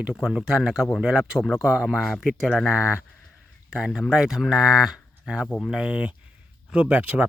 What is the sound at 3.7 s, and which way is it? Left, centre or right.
Speech, centre.